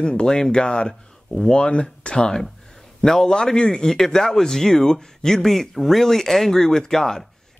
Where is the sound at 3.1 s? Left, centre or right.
Centre.